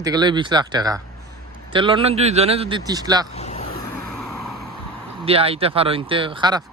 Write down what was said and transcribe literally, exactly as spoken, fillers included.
গেলে বিশ লাখ টাকা। তে লন্ডন দুইজনে যদি ত্রিশ লাখ দিয়ে আইতে পারেন, তে খারাপ।